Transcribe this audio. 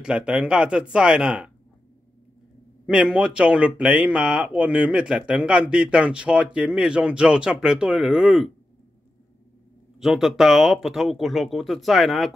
Dlaim tawv nqaj txaij txaij na. Mej muab tsoo lug pleev mas ua nwg mej dlaim tawv nqaj nti taag nrho ces mej zoo nraug tshaaj plawg tuaj li lawm. Zoo tag tag os, puag thaum kuv hluas kuv txaij txaij na.